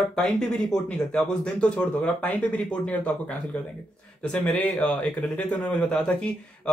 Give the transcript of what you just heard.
Time पे भी report नहीं करते, आप उस दिन तो छोड़ दो, अगर आप टाइम पे भी रिपोर्ट नहीं करते तो आपको कैंसिल कर देंगे। जैसे मेरे एक रिलेटिव थे, उन्होंने मुझे बताया था कि